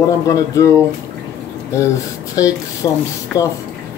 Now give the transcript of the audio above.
What I'm going to do is take some stuff.